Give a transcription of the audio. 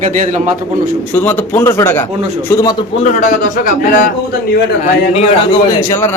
দিয়ে দিলাম মাত্র 1500। শুধুমাত্র 1500 টাকা। 1500। শুধুমাত্র 1500 টাকা দর্শক আপনারা কবুতর নিউ অর্ডার ভাই, নিউ অর্ডার কবুতর ইনশাআল্লাহ।